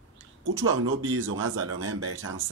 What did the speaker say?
Kuthiwa nginobizo, ngazalwa ngembethe.